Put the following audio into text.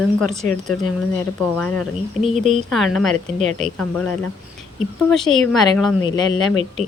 അതും കുറച്ച് എടുത്തിട്ട് ഞങ്ങൾ നേരെ പോകാനിറങ്ങി. പിന്നെ ഇത് ഈ കാണുന്ന മരത്തിന്റെ ആട്ടോ ഈ കമ്പുകളെല്ലാം. ഇപ്പം പക്ഷേ ഈ മരങ്ങളൊന്നുമില്ല, എല്ലാം വെട്ടി.